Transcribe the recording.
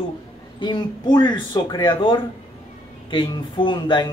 Impulso creador que infunda en